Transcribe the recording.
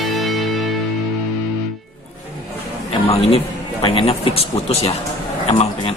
Emang ini pengennya fix putus ya? Emang pengen.